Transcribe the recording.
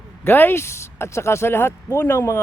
Guys, at saka sa lahat po ng mga